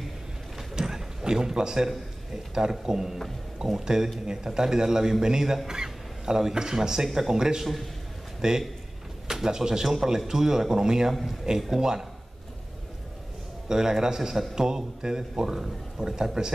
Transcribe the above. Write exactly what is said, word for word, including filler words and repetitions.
Y es un placer estar con, con ustedes en esta tarde y dar la bienvenida a la vigésima sexta Congreso de la Asociación para el Estudio de la Economía eh, Cubana. Le doy las gracias a todos ustedes por, por estar presentes.